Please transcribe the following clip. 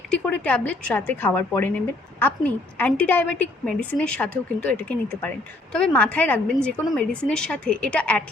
একটি করে ট্যাবলেট রাতে খাওয়ার পরে নেবেন। আপনি অ্যান্টিডায়াবেটিক মেডিসিনের সাথেও কিন্তু এটাকে নিতে পারেন। তবে মাথায় রাখবেন, যে কোনো মেডিসিনের সাথে এটা।